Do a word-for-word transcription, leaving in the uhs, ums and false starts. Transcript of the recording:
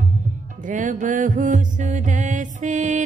द्रबहु सुदशरथ।